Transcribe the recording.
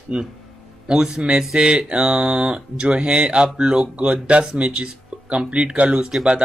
उसमें से जो है आप लोग 10 मैचेस कंप्लीट कर लो, उसके बाद।